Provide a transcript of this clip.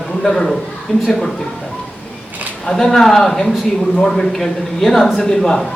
ಗುಂಡಗಳು ಹಿಂಸೆ ಕೊಡ್ತಿರ್ತಾರೆ. ಅದನ್ನು ಹೆಂಗಸಿ ಇವ್ರು ನೋಡ್ಬಿಟ್ಟು ಕೇಳ್ತಾರೆ, ನಿಮ್ಗೆ ಏನು ಅನ್ಸೋದಿಲ್ವಾ?